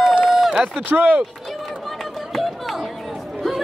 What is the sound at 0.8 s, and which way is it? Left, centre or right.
Speech, right.